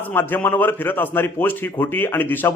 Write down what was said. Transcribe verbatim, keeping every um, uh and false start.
माध्यमांवर फिरत असणारी पोस्ट ही खोटी आणि दिशा.